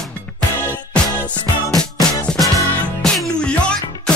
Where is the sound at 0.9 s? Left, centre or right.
Centre.